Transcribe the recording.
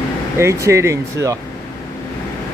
1704哦。